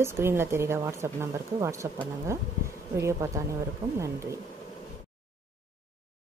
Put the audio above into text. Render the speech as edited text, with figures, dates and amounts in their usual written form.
ஸ்க்ரீனில் தெரிகிற வாட்ஸ்அப் நம்பருக்கு வாட்ஸ்அப் பண்ணுங்கள். வீடியோ பார்த்த அனைவருக்கும் நன்றி.